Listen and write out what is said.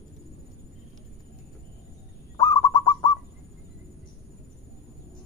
(no speech)